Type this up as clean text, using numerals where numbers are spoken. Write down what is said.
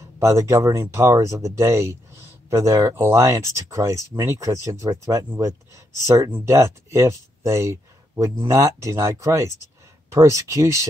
By the governing powers of the day for their alliance to Christ. Many Christians were threatened with certain death if they would not deny Christ. Persecution.